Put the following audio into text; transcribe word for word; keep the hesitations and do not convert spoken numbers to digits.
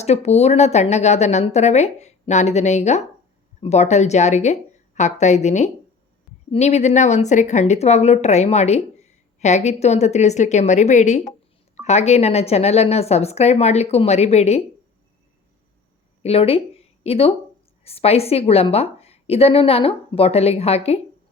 ಅಷ್ಟು ಪೂರ್ಣ ತಣ್ಣಗಾದ ನಂತರವೇ ನಾನಿದನ್ನು ಈಗ ಬಾಟಲ್ ಜಾರಿಗೆ ಹಾಕ್ತಾಯಿದ್ದೀನಿ. ನೀವು ಇದನ್ನು ಒಂದ್ಸರಿ ಖಂಡಿತವಾಗ್ಲೂ ಟ್ರೈ ಮಾಡಿ, ಹೇಗಿತ್ತು ಅಂತ ತಿಳಿಸ್ಲಿಕ್ಕೆ ಮರಿಬೇಡಿ. ಹಾಗೆ ನನ್ನ ಚಾನಲನ್ನು ಸಬ್ಸ್ಕ್ರೈಬ್ ಮಾಡಲಿಕ್ಕೂ ಮರಿಬೇಡಿ. ಇಲ್ಲಿ ನೋಡಿ, ಇದು ಸ್ಪೈಸಿ ಗುಳಂಬ. ಇದನ್ನು ನಾನು ಬಾಟಲಿಗೆ ಹಾಕಿ.